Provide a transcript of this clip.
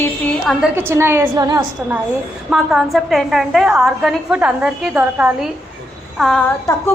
BP అందరికీ చిన్న ఏజ్లోనే వస్తున్నాయి. మా కాన్సెప్ట్ ఏంటంటే ఆర్గానిక్ ఫుడ్ అందరికీ దొరకాలి, తక్కువ.